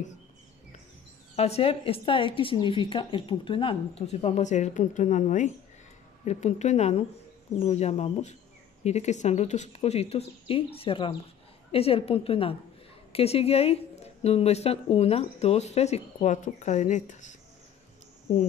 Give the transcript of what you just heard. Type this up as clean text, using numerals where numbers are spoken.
Hacer esta X significa el punto enano, entonces vamos a hacer el punto enano ahí. El punto enano, como lo llamamos, mire que están los dos cositos y cerramos. Ese es el punto enano. ¿Qué sigue ahí? Nos muestran 1, 2, 3 y 4 cadenetas. 1,